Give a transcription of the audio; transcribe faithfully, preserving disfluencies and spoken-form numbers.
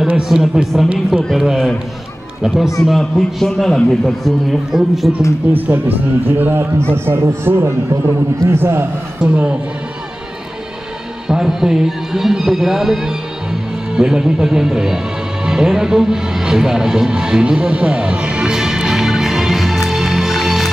Adesso in addestramento per la prossima fiction, l'ambientazione ottocentesca che si girerà a Pisa San Rossore, all'ippodromo di Pisa, sono parte integrale della vita di Andrea. Eragon ed Aragorn in libertà.